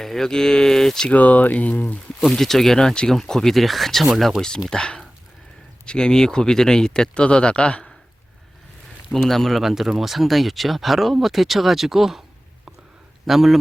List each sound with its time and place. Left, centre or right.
0.0 s speech: centre
1.1 s speech: left
2.3 s speech: centre
4.4 s speech: centre
9.1 s speech: centre
13.2 s speech: centre